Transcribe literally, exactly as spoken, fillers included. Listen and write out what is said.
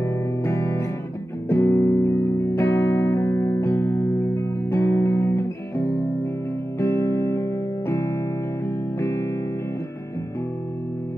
(no speech)